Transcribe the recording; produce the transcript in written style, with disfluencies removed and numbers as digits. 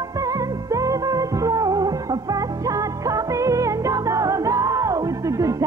And savor it slow. A fresh hot coffee and go, go, go. It's a good time.